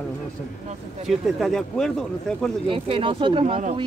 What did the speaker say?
Si usted está de acuerdo o no está de acuerdo, es que nosotros mantuvimos.